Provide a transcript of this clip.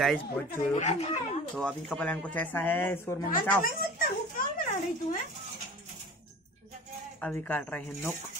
Guys बहुत जोरों की। तो अभी का प्लान कुछ ऐसा है, शोर में मचाओ। अभी काट रहे हैं नुक।